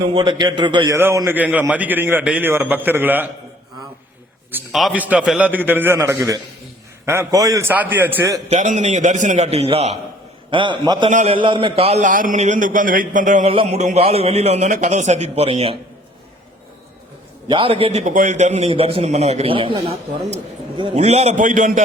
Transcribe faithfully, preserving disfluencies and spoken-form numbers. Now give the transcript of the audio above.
உங்ககிட்ட கேட்டிருக்கோம். ஏதோ ஒண்ணுக்கு எங்களை மதிக்கிறீங்களா? டெய்லி வர பக்தர்களை ஆபீஸ் ஸ்டாஃப் எல்லாத்துக்கும் தெரிஞ்சுதான் நடக்குது. ஆ, கோயில் சாத்தியாச்சு, திறந்து நீங்க தரிசனம் காட்டுவீங்களா? ஆ, மத்த நாள் எல்லாருமே காலைல ஆறு மணில இருந்து உட்கார்ந்து வெயிட் பண்றவங்க எல்லாம் முடி- உங்க ஆளு வெளியில வந்தோடனே கதவை சாத்திட்டு போறீங்க. யாரை கேட்டு இப்ப கோயில் திறந்து நீங்க தரிசனம் பண்ண வைக்கிறீங்க? நான் திறந்து உள்ளார போயிட்டு வந்துட்டு.